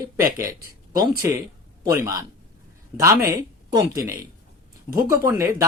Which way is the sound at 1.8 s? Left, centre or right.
Centre.